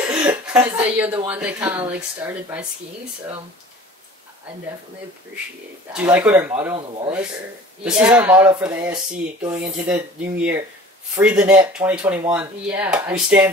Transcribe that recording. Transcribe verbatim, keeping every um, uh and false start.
Because you're the one that kind of like started my skiing, so I definitely appreciate that. Do you like what our motto on the wall is? Sure. yeah. This is our motto for the A S C going into the new year. Free the Nip twenty twenty-one. Yeah. We stand.